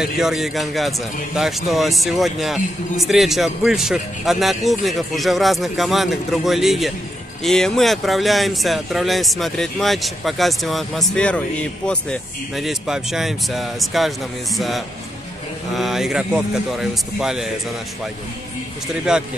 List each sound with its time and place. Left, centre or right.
0.0 s speech: centre
19.1 s speech: centre